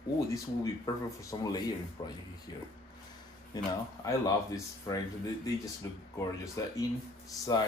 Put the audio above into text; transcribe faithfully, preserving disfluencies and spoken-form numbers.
Ooh, this will be perfect for some layering project here. You know, I love these frames. They, they just look gorgeous. The inside.